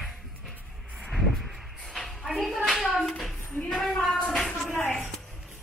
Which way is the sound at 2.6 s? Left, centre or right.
Centre.